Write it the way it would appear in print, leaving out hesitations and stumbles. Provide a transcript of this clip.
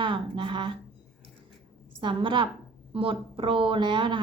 นะคะ สำหรับหมดโปรแล้วนะคะ